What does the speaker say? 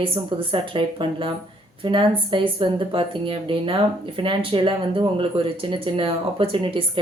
புதுசாக ட்ரை பண்ணலாம். Finance wise வந்து பார்த்தீங்க அப்படின்னா ஃபினான்ஷியலாக வந்து உங்களுக்கு ஒரு சின்ன சின்ன ஆப்பர்ச்சுனிட்டிஸ்.